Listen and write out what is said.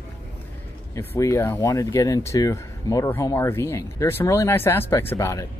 If we wanted to get into motorhome RVing, there's some really nice aspects about it.